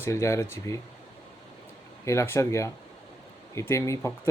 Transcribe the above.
असेल जाहिरातची फी, हे लक्षात घ्या. इथे मी फक्त.